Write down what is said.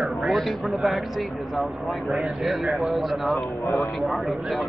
Looking from the back seat as I was flying, he was not working hard. He was having